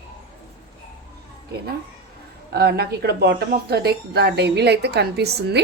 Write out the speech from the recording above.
ఓకేనా? నాకు ఇక్కడ bottom of the deck the Devil అయితే కనిపిస్తుంది.